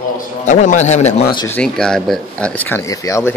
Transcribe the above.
I wouldn't mind having that Monsters Inc. guy, but it's kind of iffy. I'll let